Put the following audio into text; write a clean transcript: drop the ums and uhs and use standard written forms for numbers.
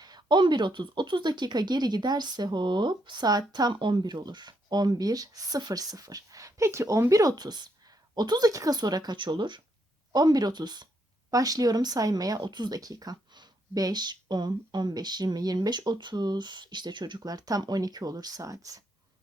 11.30, 30 dakika geri giderse hop saat tam 11 olur. 11.00. Peki 11.30. 30 dakika sonra kaç olur? 11.30. Başlıyorum saymaya 30 dakika. 5, 10, 15, 20, 25, 30. İşte çocuklar tam 12 olur saat.